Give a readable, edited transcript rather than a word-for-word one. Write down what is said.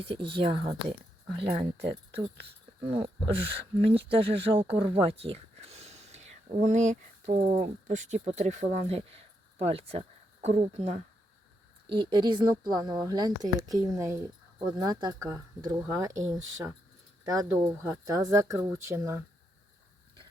Ягоди, гляньте, тут, ну, мені навіть жалко рвати їх. Вони почти по три фаланги пальця, крупна і різнопланова. Гляньте, який в неї. Одна така, друга інша, та довга, та закручена.